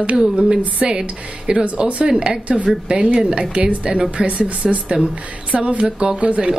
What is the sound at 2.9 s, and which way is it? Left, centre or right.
Speech, right.